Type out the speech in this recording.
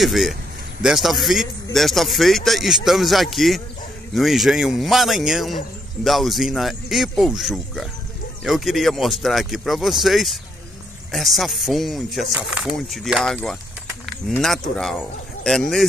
TV. Desta feita, estamos aqui no Engenho Maranhão da usina Ipojuca. Eu queria mostrar aqui para vocês essa fonte de água natural. É